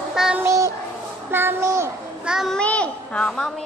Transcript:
猫咪，猫咪，猫咪。好，猫咪。